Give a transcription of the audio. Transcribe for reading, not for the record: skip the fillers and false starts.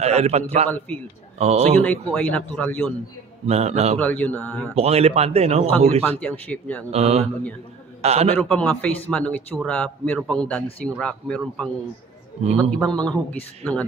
Elephant Track. Jabal Field. Oo. So yun ay po ay natural yun. Natural yun na Mukhang elepante, no? Mukhang elepante ang shape niya, ang ano niya. So meron pa mga face man ng itsura, meron pang dancing rock, meron pang iba't ibang mga hugis ng ano.